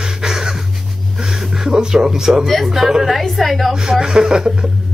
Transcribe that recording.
What's wrong, Sandra? That's not what I signed on for.